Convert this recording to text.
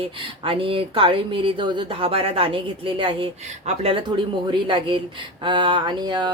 आणि काळी मिरी जवळजवळ 10-12 दाणे घेतलेले आहे. आपल्याला थोडी मोहरी लागेल आणि.